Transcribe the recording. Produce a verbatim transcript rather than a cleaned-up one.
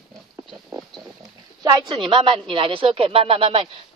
下一次你慢慢你来的时候，可以慢慢慢慢。